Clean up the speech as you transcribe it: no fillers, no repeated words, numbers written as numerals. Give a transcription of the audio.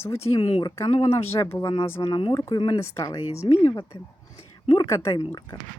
Звуть її Мурка. Ну, вона вже була названа Муркою, ми не стали її змінювати. Мурка та й Мурка.